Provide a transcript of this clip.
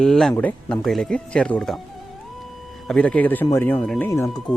എല്ലാം കൂടെ നമുക്കതിലേക്ക് ചേർത്ത് കൊടുക്കാം. അപ്പോൾ ഇതൊക്കെ ഏകദേശം മൊരിഞ്ഞു വന്നിട്ടുണ്ട്. ഇനി നമുക്ക്